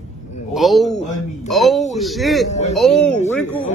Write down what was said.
Oh, oh shit. Oh, wrinkle.